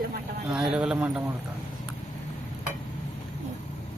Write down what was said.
మంట. ఇలవెల మంట మండుతుంది.